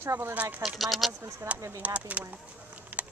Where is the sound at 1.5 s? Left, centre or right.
Right.